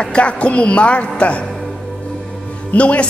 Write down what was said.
Cá como Marta, não é.